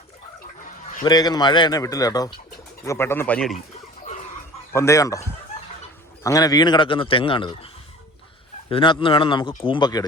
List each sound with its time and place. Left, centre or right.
1.0 s a man's voice: centre
4.7 s a man's voice: centre
8.7 s a man's voice: centre